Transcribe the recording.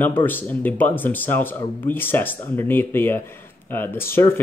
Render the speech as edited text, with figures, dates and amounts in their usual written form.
Numbers and the buttons themselves are recessed underneath the surface.